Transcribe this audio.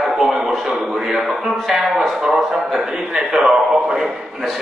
Kako mi boste odgovorili, ampak kljub vsemu vas prosim, da dvignete roko pri.